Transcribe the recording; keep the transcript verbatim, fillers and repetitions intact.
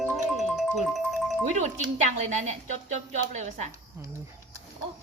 ยคุณอุ้ยดูดจริงจังเลยนะเนี่ยจบจบจบเลยว่ะสัน โอ้